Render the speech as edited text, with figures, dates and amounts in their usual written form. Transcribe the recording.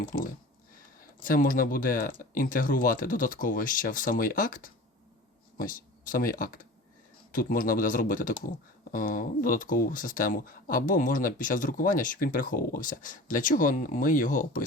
Вимкнули. Це можна буде інтегрувати додатково ще в самий акт. Ось, в самий акт. Тут можна буде зробити таку додаткову систему, або можна під час друкування, щоб він приховувався. Для чого ми його описуємо?